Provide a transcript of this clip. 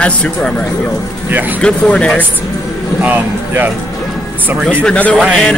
Has super armor, I feel. Yeah. Good forward air. Yeah. Summerheat Goes for another one and